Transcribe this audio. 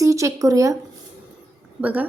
C check करूया. बघा.